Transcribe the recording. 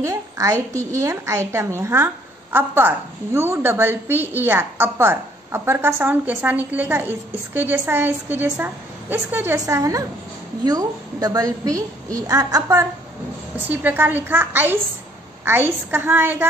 ITEM item. यहाँ upper, UPPER upper, upper का sound कैसा निकलेगा? इसके जैसा है, इसके जैसा, इसके जैसा है ना, UPPER upper. उसी प्रकार लिखा आइस, आइस कहाँ आएगा?